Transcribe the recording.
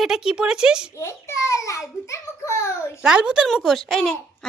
এটা কি পরেছিস? এই তো লাল ভূতের মুখোশ। লাল ভূতের মুখোশ। এই নে।